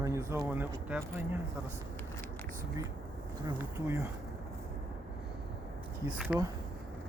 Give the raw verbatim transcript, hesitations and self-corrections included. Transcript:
Організоване утеплення. Зараз собі приготую тісто.